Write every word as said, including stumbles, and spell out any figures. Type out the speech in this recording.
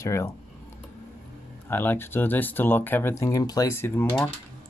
Material. I like to do this to lock everything in place even more.